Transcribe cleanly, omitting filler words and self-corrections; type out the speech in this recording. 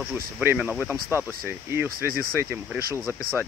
Нахожусь временно в этом статусе и в связи с этим решил записать.